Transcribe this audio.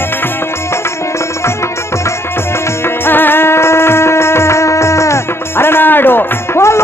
అలనాడు.